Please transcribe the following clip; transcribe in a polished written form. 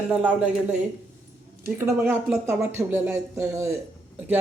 लावल्या गेलं आहे. इकडं बघा, आपला तवा ठेवलेला आहे.